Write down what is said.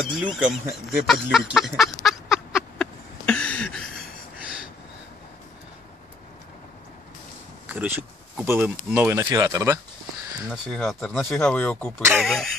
Люком, де подлюки? Короче, купили новий нафігатор, да? Нафігатор. Нафіга ви його купили, да?